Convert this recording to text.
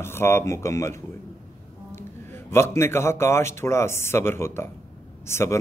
ख्वाब मुकम्मल हुए। वक्त ने कहा काश थोड़ा सब्र होता, सब्र।